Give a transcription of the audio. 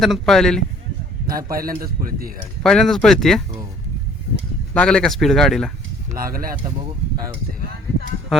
मैदानात पळालेली? नाही, पहिल्यांदाच पळते गाडी. पहिल्यांदाच पळते? हो. लागले का स्पीड गाडीला? लागले, आता बघू काय होतंय काय नाही.